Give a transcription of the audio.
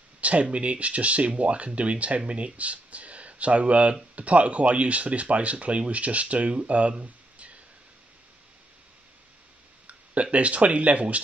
10 minutes, just seeing what I can do in 10 minutes. So the protocol I used for this basically was just do, there's 20 levels.